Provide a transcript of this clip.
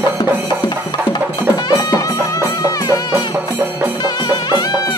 (no speech)